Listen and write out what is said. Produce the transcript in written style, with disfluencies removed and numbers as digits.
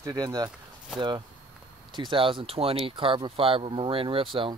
In the 2020 carbon fiber Marin Rift Zone.